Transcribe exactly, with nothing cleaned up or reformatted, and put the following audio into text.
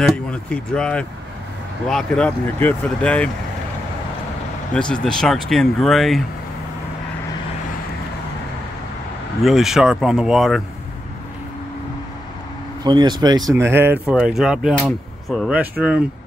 There you want to keep dry, lock it up, and you're good for the day. This is the Sharkskin Gray. Really sharp on the water. Plenty of space in the head for a drop down for a restroom.